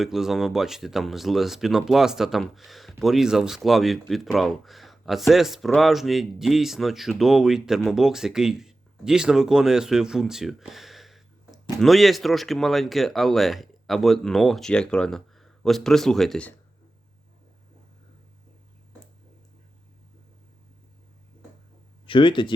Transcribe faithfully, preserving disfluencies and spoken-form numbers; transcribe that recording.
Звикли з вами бачити, там з пінопласта, там порізав, склав і відправив. А це справжній, дійсно чудовий термобокс, який дійсно виконує свою функцію. Ну, є трошки маленьке але, або но, чи як правильно. Ось прислухайтесь. Чуєте ті?